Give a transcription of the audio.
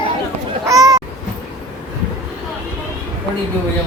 પડી ગયો.